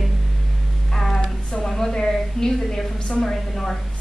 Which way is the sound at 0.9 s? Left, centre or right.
Centre.